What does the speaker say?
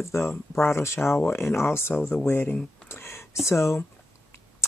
The bridal shower and also the wedding. So